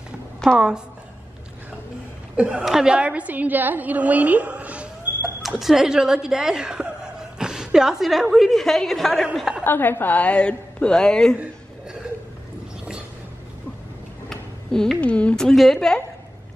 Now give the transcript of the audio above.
Pause. Have y'all ever seen Jazz eat a weenie? Today's your lucky day. Y'all see that weenie hanging out her mouth? Okay, fine. Play. Good, babe?